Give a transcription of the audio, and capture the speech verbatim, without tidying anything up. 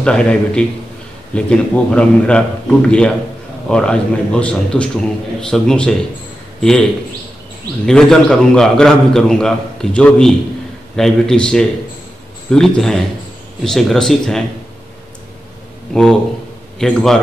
है डायबिटीज, लेकिन वो भ्रम मेरा टूट गया और आज मैं बहुत संतुष्ट हूँ। सबों से ये निवेदन करूँगा, आग्रह भी करूँगा कि जो भी डायबिटीज़ से पीड़ित हैं, इससे ग्रसित हैं, वो एक बार।